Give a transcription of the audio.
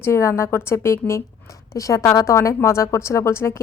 রান্না করছে পিকনিক। তো তারা তো অনেক মজা করছিল, বলছিল।